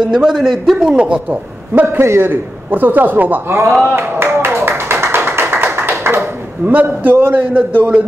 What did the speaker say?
Dowladnimadu inay dib u noqoto ma ka yeelin. Warto saas nooma ma doonayno dowlad.